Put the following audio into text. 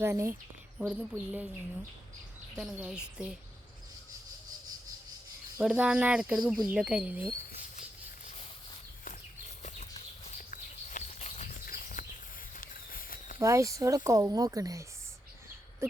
ഞാൻ ഇവിടുന്ന് പുല്ല് കഴിഞ്ഞു. ഇതാണ് ഗൈസ് ഇത്. ഇവിടുന്നാണ് ഇടയ്ക്കിടയ്ക്ക് പുല്ലൊക്കെ അരിയല്. ഗൈസ് ഇവിടെ കവുങ്ങൊക്കെ ഉണ്ട് ഗൈസ്. ഇത്.